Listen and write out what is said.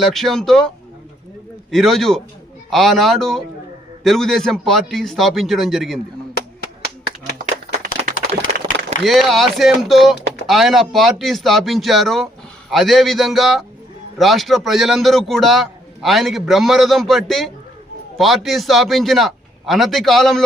లక్ష్యంతో ఈరోజు ఆనాడు తెలుగుదేశం పార్టీ స్థాపించడం జరిగింది. ఏ ఆశయంతో ఆయన పార్టీ స్థాపించారో అదేవిధంగా రాష్ట్ర ప్రజలందరూ కూడా ఆయనకి బ్రహ్మరథం పట్టి పార్టీ స్థాపించిన అనతి కాలంలో.